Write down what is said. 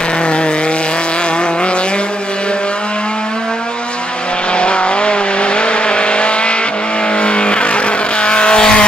(no speech)